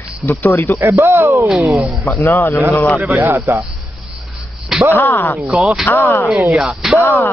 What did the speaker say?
Dottori, tu. E boh! Ma no, non va. Boh! Ah! Cosa? Ah! Boh!